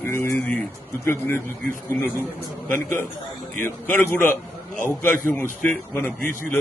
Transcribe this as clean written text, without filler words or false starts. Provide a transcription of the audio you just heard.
ఇది కృతజ్ఞతలు తీసుకున్నాడు. కనుక ఎక్కడ కూడా అవకాశం వస్తే మన బీసీల.